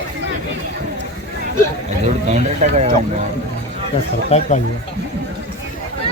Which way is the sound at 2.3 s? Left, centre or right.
Right.